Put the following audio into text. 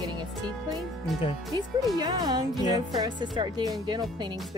Getting his teeth cleaned. Okay. He's pretty young, you know, for us to start doing dental cleanings.